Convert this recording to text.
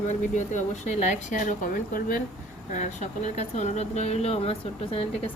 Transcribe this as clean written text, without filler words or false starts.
আমার ভিডিওতে অবশ্যই লাইক, শেয়ার ও কমেন্ট করবেন। আর সকলের কাছে অনুরোধ রইল আমার ছোট্ট চ্যানেলটিকে।